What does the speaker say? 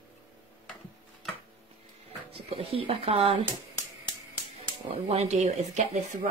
So put the heat back on. What we want to do is get this